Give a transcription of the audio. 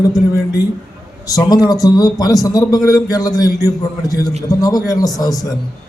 ത്തിന് വേണ്ടി ശ്രമം നടത്തുന്നത് പല സന്ദർഭങ്ങളിലും കേരളത്തിലെ LDF government ചെയ്തിട്ടുണ്ട്. ഇപ്പം നവകേരള സദസ്സ് തന്നെ.